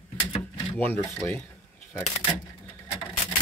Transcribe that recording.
wonderfully. In fact,